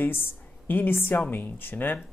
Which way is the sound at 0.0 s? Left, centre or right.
Left.